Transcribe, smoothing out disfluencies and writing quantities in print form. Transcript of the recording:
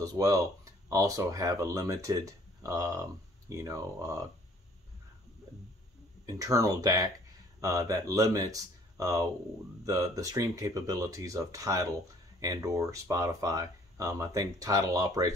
As well, also have a limited, internal DAC that limits the stream capabilities of Tidal and or Spotify. I think Tidal operates